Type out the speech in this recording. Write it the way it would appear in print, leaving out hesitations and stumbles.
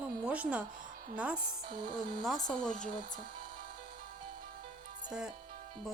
Можна насолоджуватися. Це.